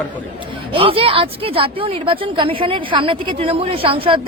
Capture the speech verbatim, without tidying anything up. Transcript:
এই যে আজকে জাতীয় নির্বাচন কমিশনের সামনে থেকে তৃণমূলের সাংসদ।